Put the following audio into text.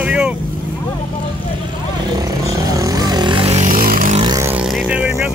Dios. Si se durmió.